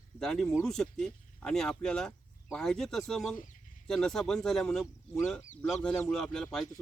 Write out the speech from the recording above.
दांडी मोडू शकते आणि आपल्याला पाहिजे तसं मग त्या नसा बंद झाल्यामुळं, ब्लॉक झाल्यामुळं आपल्याला पाहिजे तसं.